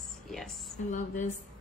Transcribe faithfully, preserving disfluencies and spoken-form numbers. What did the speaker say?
Yes, I love this.